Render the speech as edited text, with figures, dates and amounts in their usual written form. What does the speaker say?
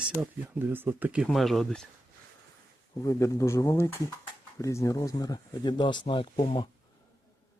Є, 900, в таких межах десь. Вибір дуже великий, різні розміри. Adidas, Nike, Puma.